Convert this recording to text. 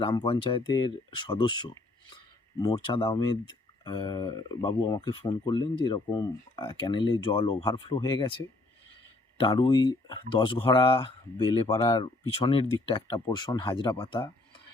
গ্রাম পঞ্চায়েতের সদস্য মোরচাঁদ আহমেদ বাবু আমাকে ফোন করলেন যে এরকম ক্যানেলে জল ওভারফ্লো হয়ে গেছে। টারুই দশঘরা বেলেপাড়ার পিছনের দিকটা একটা পোর্শন হাজরাপাতা,